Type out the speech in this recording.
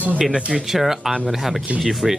In the future, I'm gonna have a kimchi fridge.